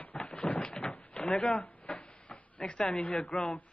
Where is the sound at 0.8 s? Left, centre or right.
Left.